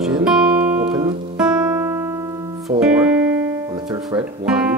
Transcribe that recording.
Open, 4 on the third fret, 1,